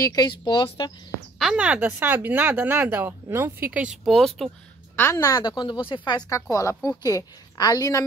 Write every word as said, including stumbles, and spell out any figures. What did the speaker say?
Fica exposta a nada, sabe? Nada, nada, ó. Não fica exposto a nada quando você faz com a cola. Por quê? Ali na